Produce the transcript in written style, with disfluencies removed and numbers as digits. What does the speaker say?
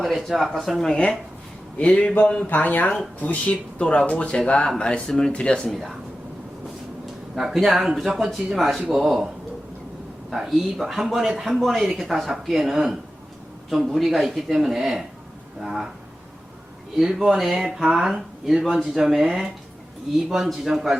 그랬죠? 아까 설명에 1번 방향 90도라고 제가 말씀을 드렸습니다. 자, 그냥 무조건 치지 마시고, 자, 한 번에 이렇게 다 잡기에는 좀 무리가 있기 때문에, 자, 1번에 반, 1번 지점에 2번 지점까지.